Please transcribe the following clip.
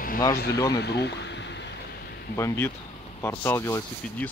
Наш зеленый друг бомбит портал велосипедист.